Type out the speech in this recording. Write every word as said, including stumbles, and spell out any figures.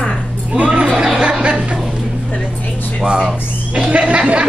Wow.